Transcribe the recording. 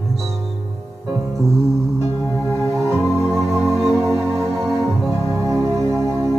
Gut.